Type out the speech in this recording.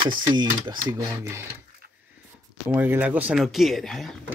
Necesito, así como que la cosa no quiere, ¿eh?